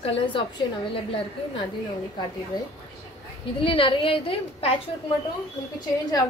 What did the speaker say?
Colours option அவைலபிளாக இருக்குது. நான் அதையும் நான் உங்களுக்கு காட்டிடுறேன். இதுலேயும் நிறைய இது பேட்ச் ஒர்க் மட்டும் உங்களுக்கு சேஞ்ச் ஆகும்.